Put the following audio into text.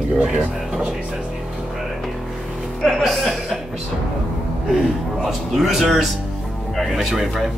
Go right here. Chase has the right idea. We're so dumb. We're a bunch of losers. All right, make sure we're in frame.